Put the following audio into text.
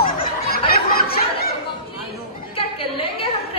अरे वो जाने दो पपली, करके लेंगे हम।